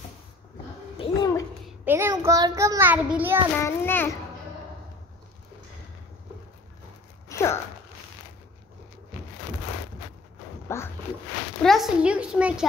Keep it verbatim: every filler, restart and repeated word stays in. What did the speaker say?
Benim benim korkum var biliyorsun anne. Bak burası lüks mekan.